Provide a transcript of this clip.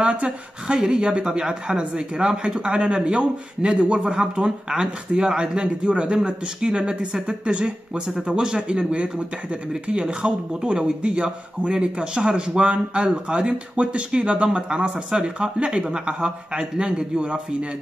خيرية بطبيعة الحال أعزائي الكرام، حيث أعلن اليوم نادي وولفرهامبتون عن اختيار عدلان قديورة ضمن التشكيلة التي ستتجه وستتوجه إلى الولايات المتحدة الأمريكية لخوض بطولة ودية هنالك شهر جوان القادم. والتشكيلة ضمت عناصر سابقة لعب معها عدلان قديورة في نادي.